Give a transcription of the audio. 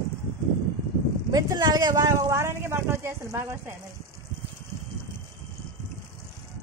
మెంతులు 4 వారానికి మొలకలు వచ్చేస్తాయి, బాగా వస్తాయి.